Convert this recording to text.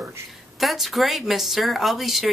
That's great, mister. I'll be sure.